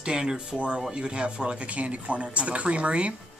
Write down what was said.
Standard for what you would have for like a candy corner. It's the Creamery.